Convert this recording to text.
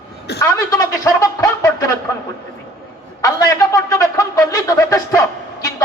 আমি তোমাকে সর্বক্ষণ পর্যবেক্ষণ করতেছি। আল্লাহ একা পর্যবেক্ষণ করলেই তো যথেষ্ট, কিন্তু।